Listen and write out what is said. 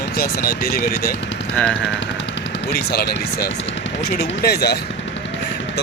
নৌকা আছে না, ডেলিভারি দেয়। হ্যাঁ হ্যাঁ হ্যাঁ। ওরই চালানোর ইচ্ছা আছে। অবশ্যই ওটা উল্টায় যায়।